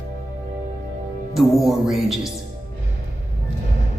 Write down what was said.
The war rages.